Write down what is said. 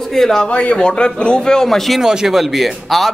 इसके अलावा ये वाटर प्रूफ है और मशीन वॉशेबल भी है। आप।